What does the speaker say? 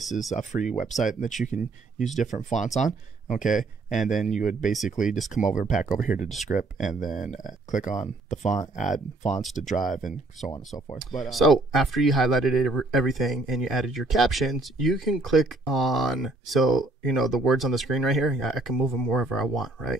This is a free website that you can use different fonts on. Okay, and then you would basically just come over back over here to Descript and then click on the font, add fonts to drive, and so on and so forth. But so after you highlighted everything and you added your captions, you can click on, so you know the words on the screen right here, I can move them wherever I want, right?